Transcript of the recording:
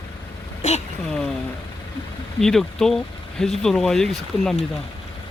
미륵도 해주도로가 여기서 끝납니다.